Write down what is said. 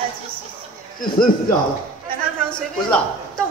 去死一死就好了。常常随便。不是啊。